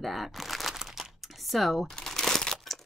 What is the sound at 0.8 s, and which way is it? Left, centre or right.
Crumpling, centre.